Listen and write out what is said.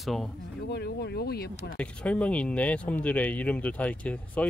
있어. 요거 예쁘구나. 이렇게 설명이 있네. 섬들의 이름도 다 이렇게 써.